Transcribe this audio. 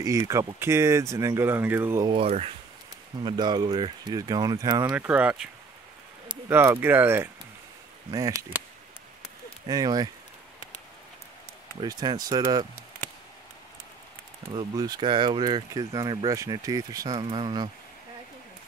Eat a couple kids and then go down and get a little water. My dog over there. She's just going to town on her crotch. Dog, get out of that. Nasty. Anyway, there's tent set up. A little blue sky over there. Kids down there brushing their teeth or something. I don't know.